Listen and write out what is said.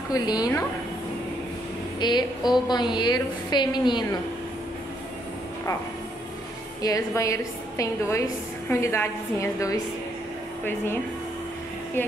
Masculino e o banheiro feminino. Ó. E aí os banheiros tem duas unidadezinhas, duas coisinhas. E